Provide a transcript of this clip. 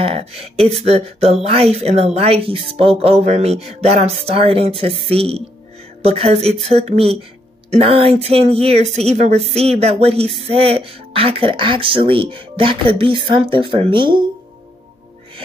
It's the life and the light he spoke over me that I'm starting to see, because it took me 9-10 years to even receive that what he said, that could be something for me.